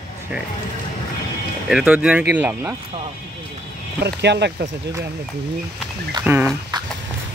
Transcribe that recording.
এটা তো ওই দিন আমি কিনলাম না। খেয়াল রাখতেছে যদি আমরা ঘুরি। হুম।